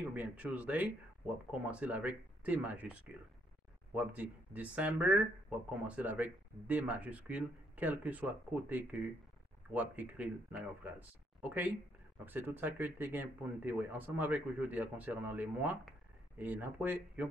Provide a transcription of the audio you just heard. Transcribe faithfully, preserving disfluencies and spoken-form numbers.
Oubyen Tuesday, w ap kòmanse l avèk T majiskil. W ap di December, w ap kòmanse l avèk D majiskil, kèlkeswa kote ke w ap ekri l nan yon fraz. Ok? Donk se tout sa ke te gen pou nou te wè ansanm avèk ou jodi a konsènan les mois. E n ap wè yon.